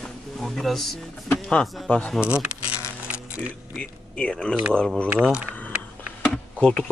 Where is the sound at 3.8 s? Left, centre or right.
Centre.